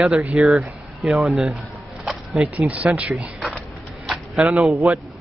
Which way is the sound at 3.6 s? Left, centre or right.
Centre.